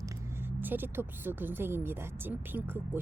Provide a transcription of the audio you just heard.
체리톱스 군생입니다. 찐핑크.